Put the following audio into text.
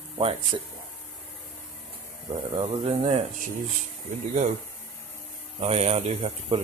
Wax it. But other than that, she's good to go. Oh yeah, I do have to put a